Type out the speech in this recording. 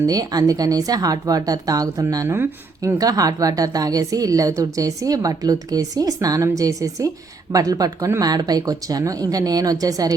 అందుకనేసి hot water తాగుతున్నాను. ఇంకా హాట్ వాటర్ తాగేసి ఇల్లు తుడిచేసి బట్టలు ఉతికేసి స్నానం చేసేసి బట్టలు పట్టుకొని మేడ పైకి వచ్చాను. ఇంకా నేను వచ్చేసరికి.